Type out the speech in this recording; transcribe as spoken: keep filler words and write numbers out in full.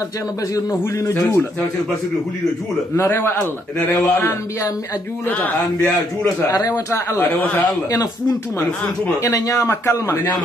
Ceerno Bachir no huuli no juula. Tawa Ceerno Bachir no huuli no juula. No rewa Allah. Ene rewa Allah. An mbiya a juulata. An mbiya a juulata. A rewata Allah. A rewata Allah. Ene funtuma. Ene funtuma. Ene ñaama kalma. Ene ñaama.